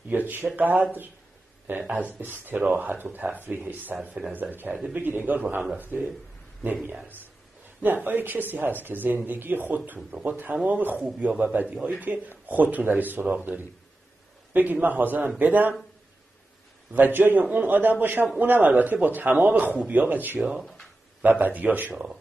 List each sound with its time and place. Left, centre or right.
0.6 s speech: right
16.9 s speech: right